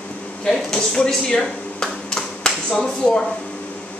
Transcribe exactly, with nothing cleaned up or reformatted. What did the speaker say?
Okay, this foot is here. It's on the floor.